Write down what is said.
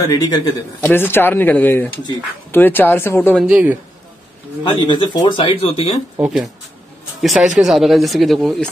Ready करके देना है। अब जैसे 4 निकल गए जी, तो ये 4 से फोटो बन जाएगी। हाँ जी, वैसे 4 साइड्स होती हैं। ओके, ये साइज के हिसाब है, जैसे कि देखो इस।